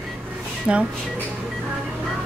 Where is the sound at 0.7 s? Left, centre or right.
Right.